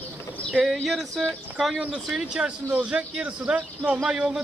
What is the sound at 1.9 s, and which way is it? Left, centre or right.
A man's voice, centre.